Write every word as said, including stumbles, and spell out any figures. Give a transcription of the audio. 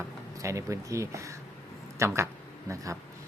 ใช้ในพื้นที่ จำกัดนะครับ